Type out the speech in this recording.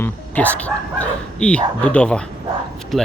Pieski. I budowa w tle.